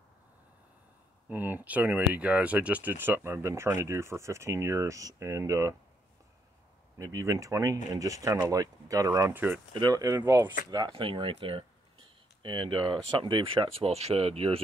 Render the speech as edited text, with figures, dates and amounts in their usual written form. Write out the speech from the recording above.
So anyway, you guys, I just did something I've been trying to do for 15 years and maybe even 20, and just kind of like got around to it. It involves that thing right there. And something Dave Shatswell said years